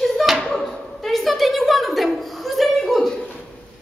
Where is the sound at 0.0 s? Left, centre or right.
Centre.